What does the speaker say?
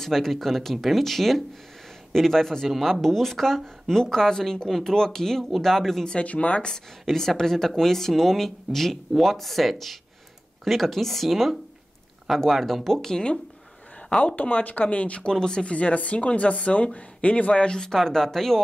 Você vai clicando aqui em permitir. Ele vai fazer uma busca. No caso, ele encontrou aqui o W27 Max. Ele se apresenta com esse nome de Watset. Clica aqui em cima, aguarda um pouquinho. Automaticamente, quando você fizer a sincronização, ele vai ajustar data e hora.